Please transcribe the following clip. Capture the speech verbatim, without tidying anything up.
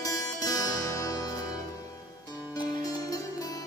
(no speech)